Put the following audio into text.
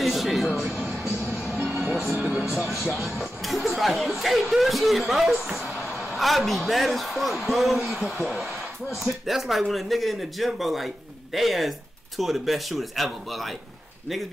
Shit. Forced into a tough shot. Like, you can't do shit, bro. I be mad as fuck, bro. That's like when a nigga in the gym, bro, like, they as two of the best shooters ever, but like, niggas be